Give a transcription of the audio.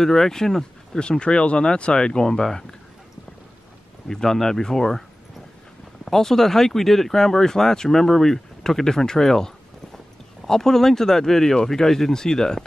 Direction, there's some trails on that side going back. We've done that before. Also, that hike we did at Cranberry Flats, remember we took a different trail. I'll put a link to that video if you guys didn't see that.